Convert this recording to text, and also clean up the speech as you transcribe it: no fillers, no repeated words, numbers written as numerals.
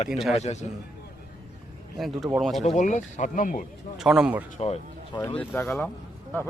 3 মাছ আছে। হ্যাঁ, দুটো বড় মাছ। কত বললে? 7 নম্বর? 6 নম্বর। 6 নেট দেখালাম।